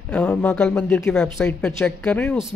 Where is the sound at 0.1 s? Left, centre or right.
Centre.